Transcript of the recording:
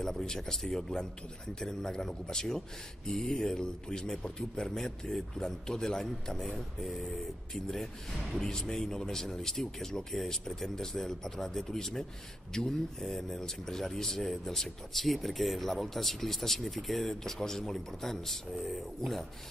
La província de Castelló durant tot l'any tenen una gran ocupació i el turisme deportiu permet durant tot l'any també tindre turisme i no només en l'estiu, que és el que es pretén des del Patronat de Turisme junt en els empresaris del sector. Sí, perquè la Volta Ciclista significa dues coses molt importants. Una,